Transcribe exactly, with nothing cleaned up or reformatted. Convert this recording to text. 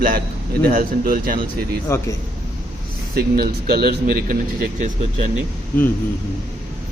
Black ఇది Halson dual channel series. Okay. Signals, colours మీరు ఇక్కడ నుంచి చెక్ చేసుకోవచ్చు అన్ని.